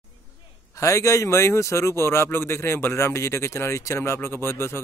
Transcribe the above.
Hi guys, मैं हूं स्वरूप और आप लोग देख रहे हैं बलराम डिजिटल के चैनल। इस चैनल में आप लोग का बहुत बहुत स्वागत।